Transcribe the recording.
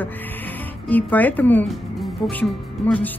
И поэтому, в общем, можно считать,